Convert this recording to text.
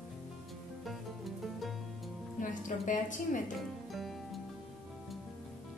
Nuestro pHímetro.